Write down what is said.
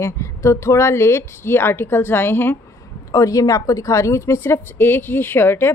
तो थोड़ा लेट ये आर्टिकल्स आए हैं और ये मैं आपको दिखा रही हूँ। इसमें सिर्फ एक ही शर्ट है।